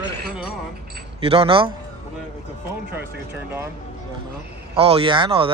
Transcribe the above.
Try to turn it on. You don't know? Well, then if the phone tries to get turned on, they'll know. Oh, yeah, I know that.